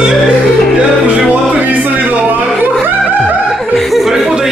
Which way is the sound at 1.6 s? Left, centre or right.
Right.